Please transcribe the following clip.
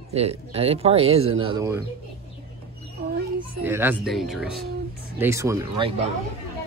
Yeah, it probably is another one. Oh, he's so Yeah, that's dangerous. They swimming right by me.